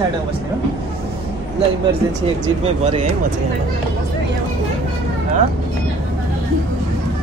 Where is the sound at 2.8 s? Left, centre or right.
Centre.